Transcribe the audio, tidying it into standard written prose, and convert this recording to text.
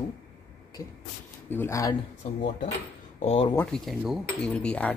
Okay, we will add some water, or what we can do, we will be adding.